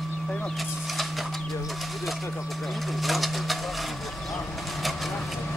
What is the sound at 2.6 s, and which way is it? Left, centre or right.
Pigeon, centre.